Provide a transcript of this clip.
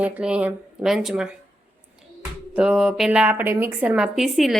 એટલે અહીંયા લંચમાં તો પહેલાં આપણે મિક્સરમાં પીસી.